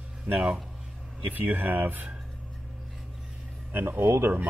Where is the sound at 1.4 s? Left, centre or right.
Right.